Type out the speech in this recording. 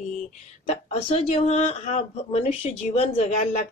तर असं जेव्हा हा मनुष्य जीवन जगायला लागतो.